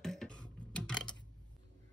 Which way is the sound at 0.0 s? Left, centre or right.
Centre.